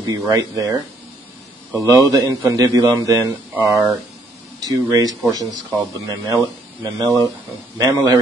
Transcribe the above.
Be right there. Below the infundibulum then are two raised portions called the mammillary